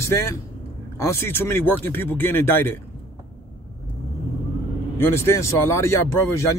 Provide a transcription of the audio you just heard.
Understand? I don't see too many working people getting indicted. You understand? So a lot of y'all brothers, y'all